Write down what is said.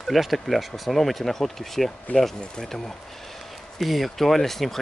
Пляж так пляж. В основном эти находки все пляжные, поэтому и актуально с ним.